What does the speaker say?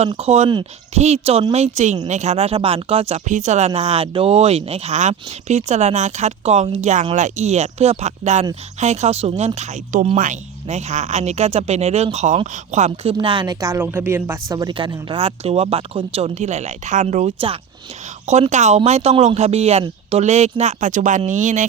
วนคนที่จนไม่จริงนะคะรัฐบาลก็จะพิจารณาโดยนะคะพิจารณาคัดกรองอย่างละเอียดเพื่อผลักดันให้เข้าสู่เงื่อนไขตัวใหม่นะคะอันนี้ก็จะเป็นในเรื่องของความคืบหน้าในการลงทะเบียนบัตรสวัสดิการแห่งรัฐ หรือว่าบัตรคนจนที่หลาย ๆ ท่านรู้จัก คนเก่าไม่ต้องลงทะเบียนตัวเลขณปัจจุบันนี้นะ